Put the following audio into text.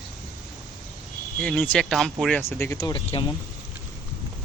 এ নিচে একটা আম পড়ে আছে, দেখি তো ওটা কেমন।